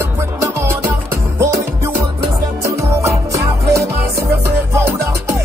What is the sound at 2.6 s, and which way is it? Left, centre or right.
Music, right.